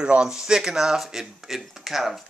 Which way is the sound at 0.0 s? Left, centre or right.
Centre.